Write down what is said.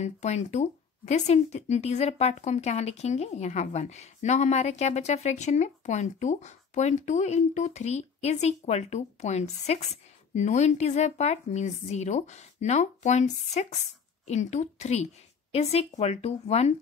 1.2। This integer part को हम क्या लिखेंगे, यहाँ 1। नाउ हमारा क्या बचा फ्रैक्शन में 0.2, 0.2 into 3 is equal to 0.6। No integer part means 0। Now 0.6 into 3 is equal to 1.